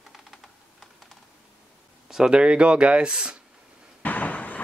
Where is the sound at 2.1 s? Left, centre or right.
Centre.